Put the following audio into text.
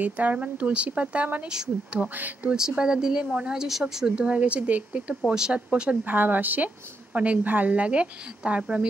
তার মানে তুলসী পাতা মানে শুদ্ধ। তুলসী পাতা দিলে মনে হয় যে সব শুদ্ধ হয়ে গেছে, দেখতে একটা প্রসাদ প্রসাদ ভাব আসে, অনেক ভাল লাগে। তারপর আমি।